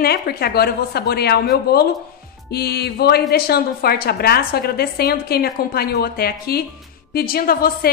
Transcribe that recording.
Né? Porque agora eu vou saborear o meu bolo e vou aí deixando um forte abraço, agradecendo quem me acompanhou até aqui, pedindo a você